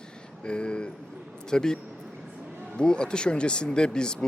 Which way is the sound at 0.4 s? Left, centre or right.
Left.